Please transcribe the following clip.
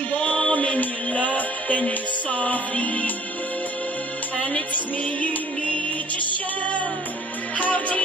Warm in your love, then you softly leave. And it's me you need to show. How deep.